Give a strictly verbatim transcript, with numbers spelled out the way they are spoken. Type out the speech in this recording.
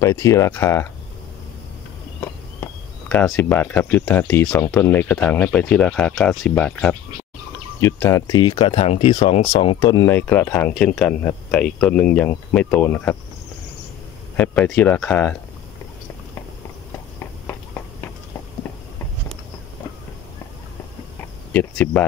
ไปที่ราคา เก้าสิบ บาทครับยุทธหัตถีสองต้นในกระถางให้ไปที่ราคา เก้าสิบ บาทครับ ยุทธหัตถีกระถางที่สอง สองต้นในกระถางเช่นกันครับแต่อีกต้นหนึ่งยังไม่โตนะครับ ให้ไปที่ราคา เจ็ดสิบ บาท